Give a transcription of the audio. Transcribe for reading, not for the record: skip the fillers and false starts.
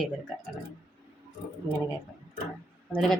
ചെയ്തെടുക്കുക. ഇങ്ങനെ ഗ്യാപ്പ്. ഒന്നില്ലെങ്കിൽ.